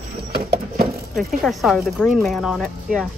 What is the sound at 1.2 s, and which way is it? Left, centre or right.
Speech, centre.